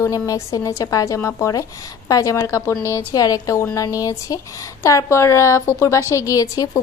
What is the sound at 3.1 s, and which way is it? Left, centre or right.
A woman's voice, left.